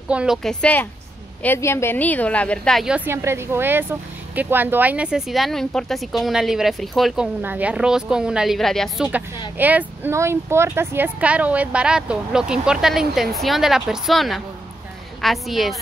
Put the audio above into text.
Con lo que sea, es bienvenido, la verdad. Yo siempre digo eso, que cuando hay necesidad, no importa si con una libra de frijol, con una de arroz, con una libra de azúcar, no importa si es caro o es barato, lo que importa es la intención de la persona. Así es.